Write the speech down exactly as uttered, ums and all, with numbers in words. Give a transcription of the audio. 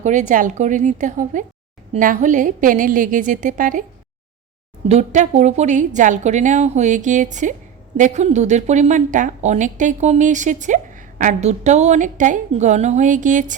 করে জাল করে নিতে হবে, না হলে প্যানে লেগে যেতে পারে। দুধটা পুরোপুরি জাল করে নেওয়া হয়ে গিয়েছে। দেখুন, দুধের পরিমাণটা অনেকটাই কমে এসেছে আর দুধটাও অনেকটাই ঘন হয়ে গিয়েছে।